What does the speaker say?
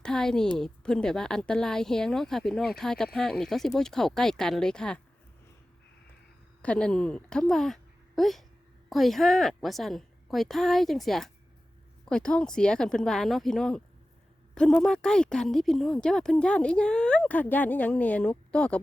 ถ่ายนี่เพิ่นแบบว่าอันตรายแฮงเนาะค่ะพี่น้องถ่ายกับฮากนี่เขาสิบ่เข้าใกล้กันเลยค่ะ คันนั้นคำว่า เอ้ย ข่อยฮากว่าซั่นข่อยถ่ายจังเสีย ข่อยท้องเสียคันเพิ่นว่าเนาะพี่น้อง เพิ่นบ่มาใกล้กันที่พี่น้องจะว่าเพิ่นย้านอีหยังคักย้านอีหยังแน่นกต่อกับ